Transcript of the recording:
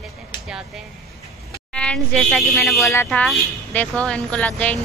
लेते हैं, फिर जाते हैं। फ्रेंड्स जैसा कि मैंने बोला था, देखो इनको लग गए।